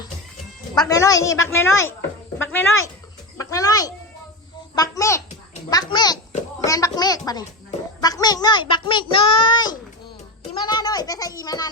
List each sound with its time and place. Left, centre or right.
0.8 s a child's voice: centre